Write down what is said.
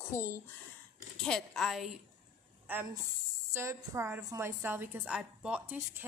Cool kit. I am so proud of myself because I bought this kit.